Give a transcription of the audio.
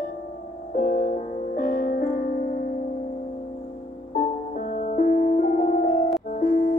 (no speech)